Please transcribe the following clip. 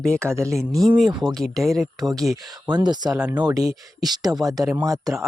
ಬೇಕಾದಲ್ಲಿ ನೀವೇ ಹೋಗಿ ಡೈರೆಕ್ಟ್ ಹೋಗಿ ಒಂದು ಸಲ ನೋಡಿ, ಇಷ್ಟವಾದರೆ ಮಾತ್ರ.